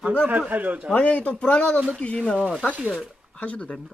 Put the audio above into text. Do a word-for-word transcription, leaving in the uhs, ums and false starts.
안 그러면 불- 만약에 또 불안하다 느끼시면 다시 하셔도 됩니다.